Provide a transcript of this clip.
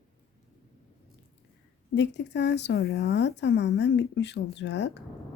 Diktikten sonra tamamen bitmiş olacak.